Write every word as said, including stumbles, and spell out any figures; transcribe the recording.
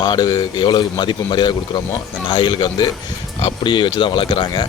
மாடு எவ்வளோ மதிப்பு மரியாதை கொடுக்குறோமோ அந்த நாய்களுக்கு வந்து அப்படி வச்சு தான் வளர்க்குறாங்க.